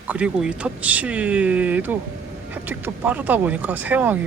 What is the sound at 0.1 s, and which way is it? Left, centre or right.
Speech, centre.